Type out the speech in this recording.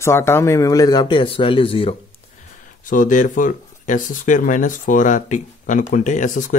So ఆ term ఏమి ఇవ్వలేదు కాబట్టి S value 0. So therefore S square minus 4RT కనుక్కుంటే ఎస్ స్క్వేర్.